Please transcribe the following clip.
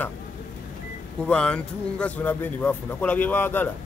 Ku bantu nga Ssuuna Ben bafuna kola bye baagala.